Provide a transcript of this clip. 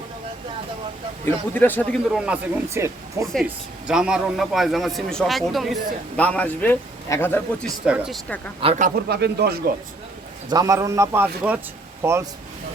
এর প্রতিটার সাথে কিন্তু রন্না আছে এবং set 4 piece, জামা, রন্না, পায়জামা, সিমি সব 4 পিস। দাম আসবে 1025 টাকা। 25 টাকা। আর কাপড় পাবেন 10 গজ, জামা রন্না 5 গজ, ফলস।